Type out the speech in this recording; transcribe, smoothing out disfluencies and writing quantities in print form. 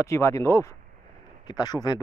Ativar de novo, que tá chovendo.